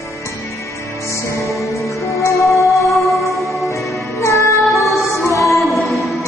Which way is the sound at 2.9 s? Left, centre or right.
Centre.